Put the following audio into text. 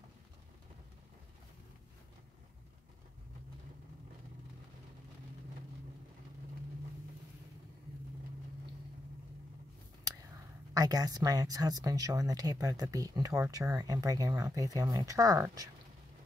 I guess my ex-husband showing the tape of the beat and torture and breaking around Faith Family Church.